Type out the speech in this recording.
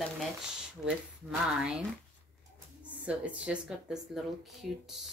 Match with mine. So it's just got this little cute